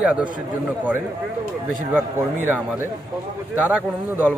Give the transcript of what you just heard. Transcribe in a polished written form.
আদর্শের জন্য করেন। বেশিরভাগ কর্মীরা আমাদের, তারা কোনো দল।